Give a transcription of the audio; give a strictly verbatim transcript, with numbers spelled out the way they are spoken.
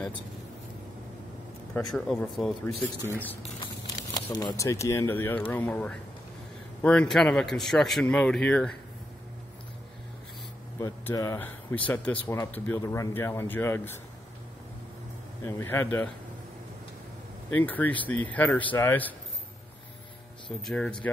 Pressure overflow three sixteenths. So I'm gonna take you into the other room where we're, we're in kind of a construction mode here. But uh, we set this one up to be able to run gallon jugs. And we had to increase the header size. So Jared's got